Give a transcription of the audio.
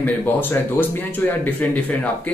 मेरे बहुत सारे दोस्त भी हैं जो यार डिफरेंट डिफरेंट आपके।